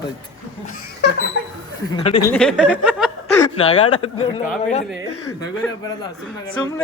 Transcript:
ನೋಡಿಲ್ಲಿ ನಗಾಡೋದ್. ಸುಮ್ಮನೆ.